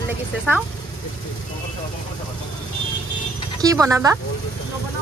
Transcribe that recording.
লাগিছে, চাওঁ কি বনাবা।